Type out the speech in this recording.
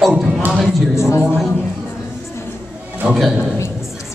Oh, Tom and Jerry. Oh, okay.